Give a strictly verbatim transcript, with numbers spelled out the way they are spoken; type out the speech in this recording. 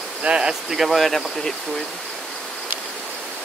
Dan I suka gambaran dan pakai headphone.